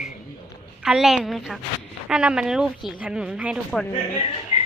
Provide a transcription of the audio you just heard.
อันแรกนะครับถ้านั้นมันรูปขี่ขนุนให้ทุกคน